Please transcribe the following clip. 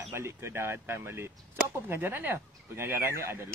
Balik ke daratan balik. So apa pengajarannya? Pengajarannya adalah